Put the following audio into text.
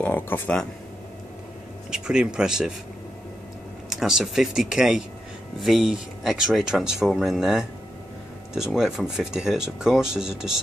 Arc off that. That's pretty impressive. That's a 50kV X-ray transformer in there. Doesn't work from 50 Hz, of course, as I just